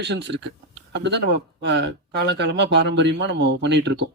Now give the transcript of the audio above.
இருக்கு. அப்படிதான் நம்ம காலங்காலமா பாரம்பரியமா நம்ம பண்ணிட்டு இருக்கோம்.